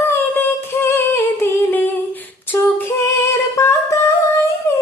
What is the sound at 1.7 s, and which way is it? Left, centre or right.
Humming, left.